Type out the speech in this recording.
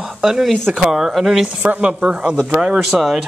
Underneath the car, underneath the front bumper on the driver's side,